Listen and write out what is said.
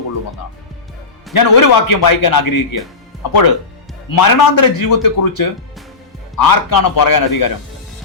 കൊള്ളുമെന്നാണ്. ഞാൻ ഒരു വാക്യം വായിക്കാൻ ആഗ്രഹിക്കുകയാണ്. അപ്പോൾ മരണാന്തര ജീവിതത്തെക്കുറിച്ച് ആർക്കാണ് പറയാൻ അധികാരം?